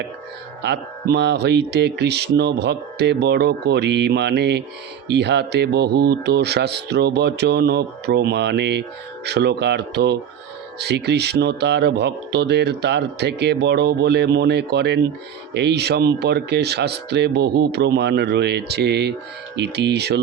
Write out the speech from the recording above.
আত্মা হইতে কৃষ্ণ ভক্তে বড় করি মানে, ইহাতে বহুত শাস্ত্র বচন প্রমাণে। শ্লোকার্থ, শ্রীকৃষ্ণ তার ভক্তদের তার থেকে বড় বলে মনে করেন, এই সম্পর্কে শাস্ত্রে বহু প্রমাণ রয়েছে। ইতি।